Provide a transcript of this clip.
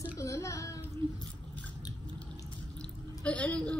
Ito na lang. Ay, ano to?